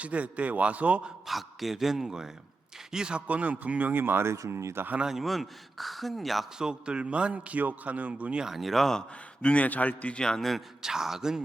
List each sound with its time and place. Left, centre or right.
0.0 s a man's voice: right
1.3 s speech: centre
2.0 s a man's voice: centre
3.2 s a man's voice: right
3.9 s speech: right
5.2 s speech: centre
6.6 s a man's voice: right
7.6 s a man's voice: right
8.4 s speech: centre
9.0 s a man's voice: left
9.6 s a man's voice: left
10.8 s speech: centre